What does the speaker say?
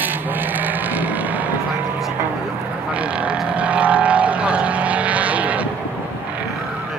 翻工先，翻工。